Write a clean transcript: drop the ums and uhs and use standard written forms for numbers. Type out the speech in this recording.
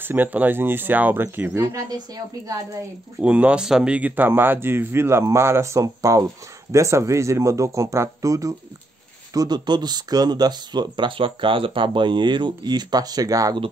Cimento para nós iniciar a obra aqui, viu? Agradecer, obrigado a ele. O nosso amigo Itamar de Vila Mara, São Paulo. Dessa vez ele mandou comprar tudo, todos os canos para sua casa, para banheiro e para chegar a água do